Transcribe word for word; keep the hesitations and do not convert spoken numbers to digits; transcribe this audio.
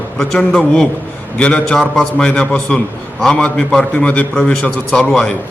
प्रचंड ओघ गेल्या चार पाच महिन्यापासून आम आदमी पार्टीमध्ये प्रवेशाचं चालू आहे.